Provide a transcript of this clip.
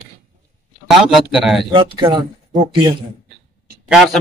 रद्द कराया जाए। रद्द करा वो किया जाए। सरकार।